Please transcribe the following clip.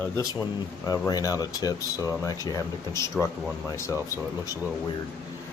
This one I ran out of tips, so I'm actually having to construct one myself, so it looks a little weird.